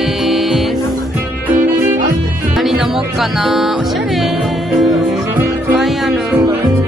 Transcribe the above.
す。何飲もうかな。おしゃれ。いっぱいある。